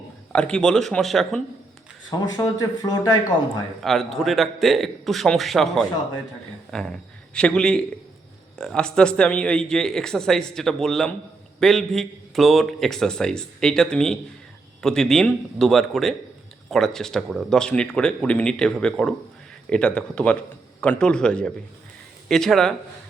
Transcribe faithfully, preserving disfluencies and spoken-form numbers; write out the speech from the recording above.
আর কি বলো সমস্যা এখন? সমস্যা হচ্ছে ফ্লোটাই কম হয়। আর ধরে রাখতে একটু সমস্যা হয়। সমস্যা হয়ে থাকে। হ্যাঁ, সেগুলি আস্তে আস্তে আমি ওই যে এক্সারসাইজ যেটা বললাম, pelvic floor exercise, এইটা তুমি প্রতিদিন দুবার করে করার চেষ্টা করো, দশ মিনিট করে, কুড়ি মিনিট এভাবে করো। এটা দেখো তোমার কন্ট্রোল হয়ে যাবে। এছাড়া।